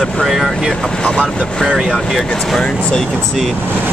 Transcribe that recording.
The prairie out here, a lot of the prairie out here gets burned, so you can see.